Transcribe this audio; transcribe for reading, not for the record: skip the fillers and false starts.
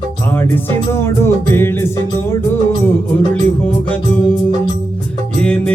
ಆಡಿಸಿ ನೋಡು, ಬೀಳಿಸಿ ನೋಡು, ಉರುಳಿ ಹೋಗದು. ಏನೇ.